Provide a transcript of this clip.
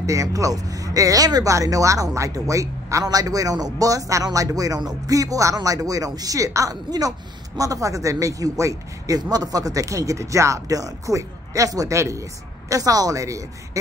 Damn close. Everybody know I don't like to wait. I don't like to wait on no bus. I don't like to wait on no people. I don't like to wait on shit. You know, motherfuckers that make you wait is motherfuckers that can't get the job done quick. That's what that is. That's all that is.